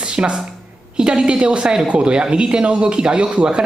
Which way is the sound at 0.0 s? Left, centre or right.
Right.